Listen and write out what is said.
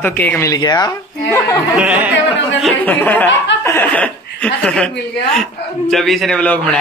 तो केक मिल गया। मिल गया। जब इसने व्लॉग बनाया।